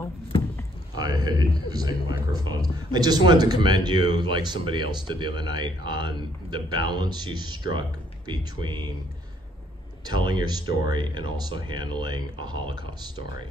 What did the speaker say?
I hate using microphones. I just wanted to commend you, like somebody else did the other night, on the balance you struck between telling your story and also handling a Holocaust story.